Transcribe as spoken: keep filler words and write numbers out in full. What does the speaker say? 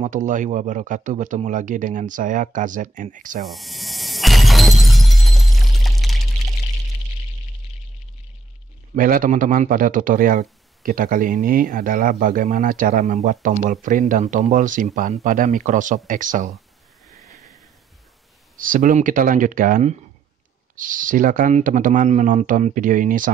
Warahmatullahi wabarakatuh. Bertemu lagi dengan saya K Z N Excel. Baiklah teman-teman, pada tutorial kita kali ini adalah bagaimana cara membuat tombol print dan tombol simpan pada Microsoft Excel. Sebelum kita lanjutkan, silakan teman-teman menonton video ini.